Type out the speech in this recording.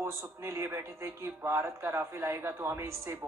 वो सपने लिए बैठे थे कि भारत का राफेल आएगा तो हमें इससे।